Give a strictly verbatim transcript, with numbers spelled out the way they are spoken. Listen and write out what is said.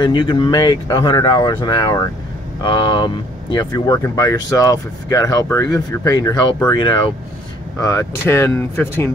And you can make a hundred dollars an hour. Um, you know, if you're working by yourself, if you've got a helper, even if you're paying your helper, you know, uh, ten, fifteen.